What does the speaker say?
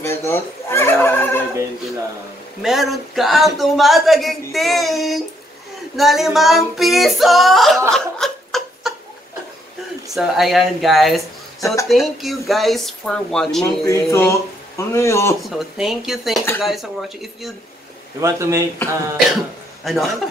Pesos? Wala, hindi, 20 lang. Meron kang tumataginting na 5 piso! So, ayan guys. So, thank you guys for watching. 5 piso? Ano yun? So, thank you guys for watching. If you You want to make, Ano?